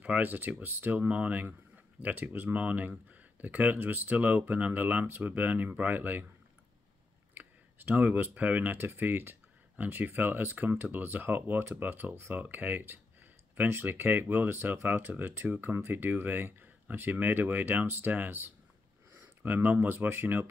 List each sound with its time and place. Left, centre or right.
0.0 s speech: right
7.3 s speech: right
8.7 s speech: right
12.4 s a sound: right
13.8 s speech: right